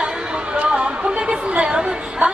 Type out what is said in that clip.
않은 곡으로 컴백했습니다, 여러분.